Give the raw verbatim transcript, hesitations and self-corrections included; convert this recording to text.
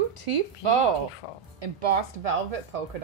Beautiful. Beautiful. Embossed velvet polka